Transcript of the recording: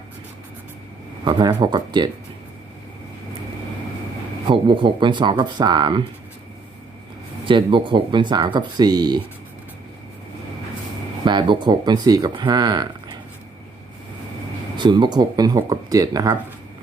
ขออภัยนะ6กับ7 6บวก6เป็น2กับ3 7บวก6เป็น3กับ4 8บวก6เป็น4กับ5 0บวก6เป็น6กับ7นะครับ